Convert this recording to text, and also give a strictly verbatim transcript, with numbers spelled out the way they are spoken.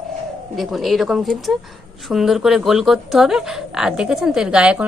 দেখুন এইরকম কিন্তু সুন্দর করে গোল করতে হবে। আর দেখেছেন তো এর গায়ে কোনো